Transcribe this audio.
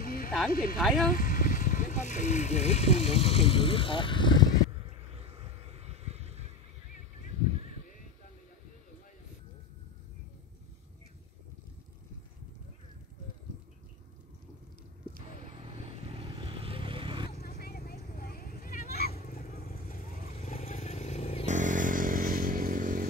Táng triển khai đó. Cái con thì dễ chủ yếu cái dễ khó.